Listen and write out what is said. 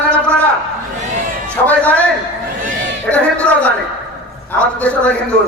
আপনারা? সবাই জানেন? এটা হিন্দুরাও জানে, আমাদের দেশের অনেক হিন্দু।